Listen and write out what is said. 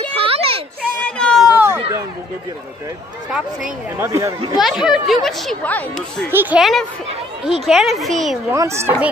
Comments. Once you get done, we'll go get it, okay? Stop saying that. It might be having Let her do what she wants. He can if he wants to be.